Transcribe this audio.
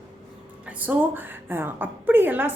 So அப்படியெல்லாம்.